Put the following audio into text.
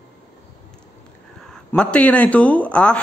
ಮತ್ತೆ ಏನಾಯಿತು? ಆ